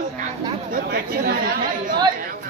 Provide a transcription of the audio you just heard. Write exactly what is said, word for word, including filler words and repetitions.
Tiếp tục xếp hai.